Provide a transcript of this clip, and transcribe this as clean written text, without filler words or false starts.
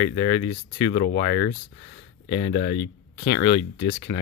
Right there, these two little wires, and you can't really disconnect.